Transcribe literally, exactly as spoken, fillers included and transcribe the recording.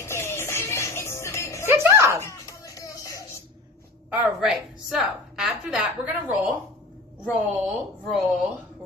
Good job. All right, so after that, we're gonna roll, roll, roll,